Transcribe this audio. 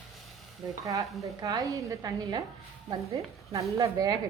இந்த காய் இந்த தண்ணியில் வந்து நல்லா வேக.